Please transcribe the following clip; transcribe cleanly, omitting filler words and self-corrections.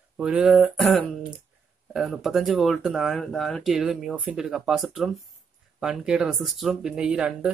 ഒരു 35 വോൾട്ട് 470 മ്യൂഫിന്റെ ഒരു കപ്പാസിറ്ററും 1Kയുടെ റെസിസ്റ്ററും പിന്നെ ഈ രണ്ട്